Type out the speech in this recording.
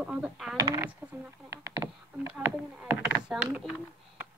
All the add-ins, because I'm not gonna add, I'm probably gonna add some in.